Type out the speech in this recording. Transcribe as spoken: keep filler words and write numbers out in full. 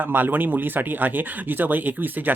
मालवणी मुलीसाठी आहे, जिचं वय एकवीस ते जास्त.